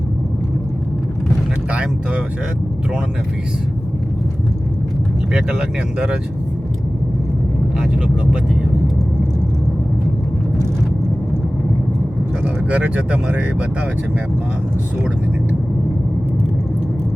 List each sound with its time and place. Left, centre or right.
1.7 s speech: centre
5.3 s speech: centre
7.8 s speech: centre
12.7 s speech: centre